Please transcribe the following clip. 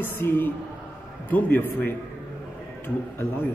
See, don't be afraid to allow